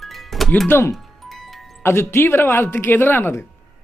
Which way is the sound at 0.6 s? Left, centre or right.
Left.